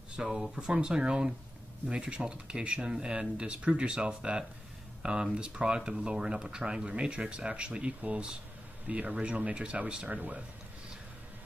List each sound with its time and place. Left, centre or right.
0.1 s speech: centre